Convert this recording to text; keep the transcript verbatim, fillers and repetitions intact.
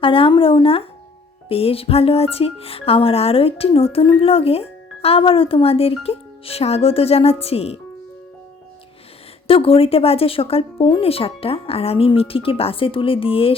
আর আমরাও না বেশ ভালো আছি। আমার আরও একটি নতুন ব্লগে আবারও তোমাদেরকে স্বাগত জানাচ্ছি। তো ঘড়িতে বাজে সকাল পৌনে সাতটা, আর আমি মিঠিকে বাসে তুলে দিয়ে।